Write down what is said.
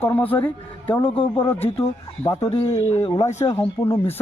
কৰ্মচাৰী, তেওঁলোকৰ ওপৰত যিটো বাতৰি ওলাইছে সম্পূৰ্ণ মিছা।